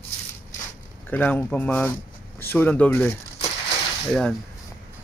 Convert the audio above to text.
Kailangan mo pa mag-sew ng doble. Ayan.